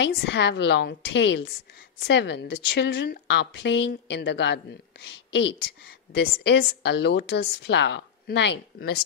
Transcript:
Mice have long tails. 7. The children are playing in the garden. 8. This is a lotus flower. 9. Mr.